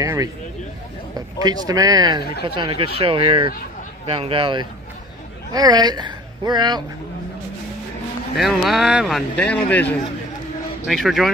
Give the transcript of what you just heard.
Henry. But Pete's the man. He puts on a good show here down Valley. All right, we're out. Dano Live on Danovision. Thanks for joining.